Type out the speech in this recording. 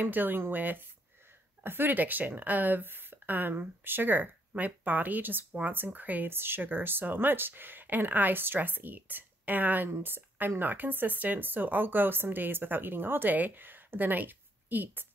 I'm dealing with a food addiction of sugar. My body just wants and craves sugar so much, and I stress eat, and I'm not consistent. So I'll go some days without eating all day, and then I eat.